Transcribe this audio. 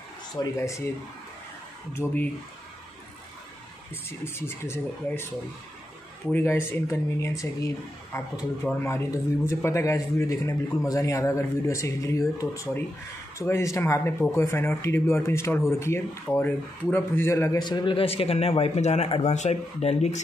Sorry guys, ये जो भी इस चीज़ के लिए गाइस सॉरी, पूरी गाइस इनकन्वीनियंस है कि आपको थोड़ी प्रॉब्लम आ रही है। तो मुझे पता है गाइस वीडियो देखने में बिल्कुल मज़ा नहीं आता अगर वीडियो ऐसे हिल रही हो तो sorry. So guys इस टाइम हाथ में पोको F9 और TWRP install हो रखी है और पूरा प्रोसीजर अलग है। सबसे पहले गाइस क्या करना है, वाइप में जाना है, एडवांस वाइप, डेल्विक्स।